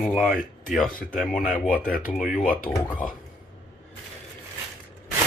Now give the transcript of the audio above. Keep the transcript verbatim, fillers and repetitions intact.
Lightia, sitä ei moneen vuoteen tullut juotuukaan.